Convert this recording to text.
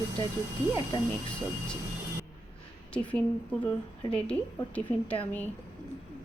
দুটা রুটি, একটা মিক্স সবজি। টিফিন পুরো রেডি। ওর টিফিনটা আমি।